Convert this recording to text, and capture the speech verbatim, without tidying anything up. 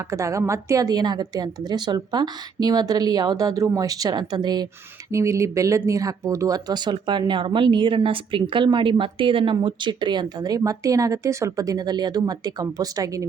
ಹಾಕಿದಾಗ ಮತ್ತೆ ಅದು ಏನಾಗುತ್ತೆ ಅಂತಂದರೆ, ಸ್ವಲ್ಪ ನೀವು ಅದರಲ್ಲಿ ಯಾವುದಾದ್ರೂ ಮಾಯಿಶ್ಚರ್ ಅಂತಂದರೆ ನೀವು ಇಲ್ಲಿ ಬೆಲ್ಲದ ನೀರು ಹಾಕ್ಬೋದು ಅಥವಾ ಸ್ವಲ್ಪ ನಾರ್ಮಲ್ ನೀರನ್ನು ಸ್ಪ್ರಿಂಕಲ್ ಮಾಡಿ ಮತ್ತೆ ಇದನ್ನು ಮುಚ್ಚಿಟ್ರಿ ಅಂತಂದರೆ ಮತ್ತೆ ಏನಾಗುತ್ತೆ, ಸ್ವಲ್ಪ ದಿನದಲ್ಲಿ ಅದು ಮತ್ತೆ ಕಂಪೋಸ್ಟಾಗಿ.